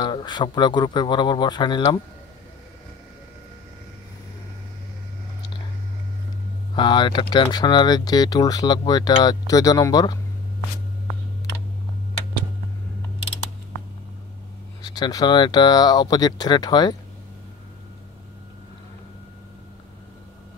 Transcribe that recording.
সবগুলো গ্রুপে বরাবর বসায় নিলাম। আর এটা টেনশনারের যে টুলস লাগবে এটা 14 নম্বর টেনশনার, এটা অপোজিট থ্রেড হয়।